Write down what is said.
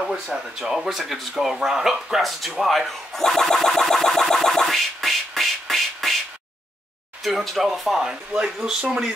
I wish I had that job. I wish I could just go around. Oh, grass is too high. $300 fine. Like, there's so many.